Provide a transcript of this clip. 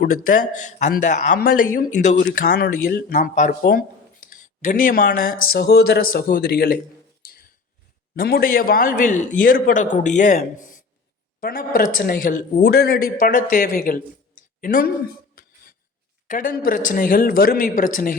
கொடுத்த அந்த அமலையும் இந்த ஒரு காணொளியில் நாம் பார்ப்போம். கண்ணியமான சகோதர சகோதரிகளே, நம்முடைய வாழ்வில் ஏற்படக்கூடிய பணப்பிரச்சனைகள், உடனடி பண தேவைகள், இன்னும் கடன் பிரச்சனைகள், வறுமை பிரச்சனைகள்.